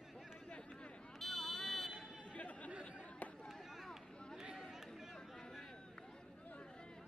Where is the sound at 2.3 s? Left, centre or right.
Left.